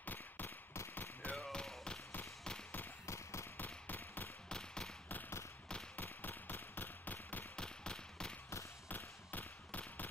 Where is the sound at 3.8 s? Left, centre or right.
Left.